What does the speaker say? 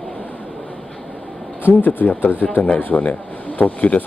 近鉄やったら絶対ないですよね。特急で。